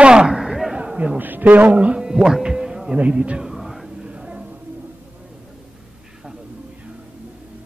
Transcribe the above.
Are, it'll still work in 82. Hallelujah.